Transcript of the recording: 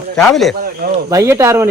രാവിലെ? വൈകിട്ട് 6 മണി.